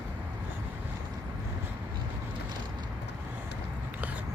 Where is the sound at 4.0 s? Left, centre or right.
Centre.